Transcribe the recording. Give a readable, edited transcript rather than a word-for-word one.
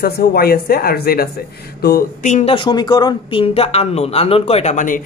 আছে, ওয়াই আছে আর জেড আছে। তো তিনটা সমীকরণ, তিনটা আননোন। আননোন কয়টা? মানে